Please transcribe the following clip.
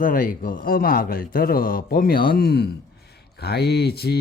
그 음악을 들어보면 가히.